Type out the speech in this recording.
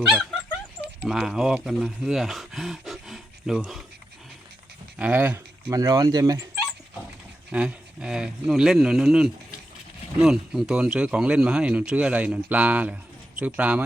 ดูครับ มาหอบกันมาเฮือ ดู เออมันร้อนใช่ไหม ฮะเออนู่นเล่นนู่นนู่นนู่น นู่นลุงโตนซื้อของเล่นมาให้นู่นซื้ออะไรนู่นปลาเหรอซื้อปลามา